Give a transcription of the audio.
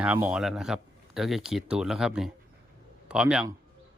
หาหมอแล้วนะครับ เดี๋ยวจะขีดตูดแล้วครับนี่ พร้อมยัง?